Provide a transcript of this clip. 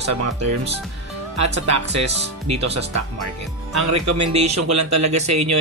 Sa mga terms at sa taxes dito sa stock market. Ang recommendation ko lang talaga sa inyo.